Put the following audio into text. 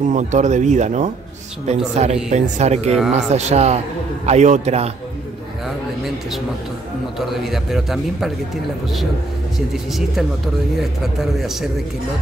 Un motor de vida, ¿no? Pensar que más allá hay otra. Indudablemente es un motor de vida, pero también para el que tiene la posición cientificista, el motor de vida es tratar de hacer de que el